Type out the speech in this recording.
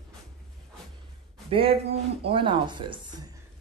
Bedroom or an office.